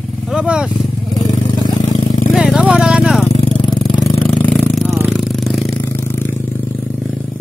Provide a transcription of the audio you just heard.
Halo, Bos. Ini, taboh dalan.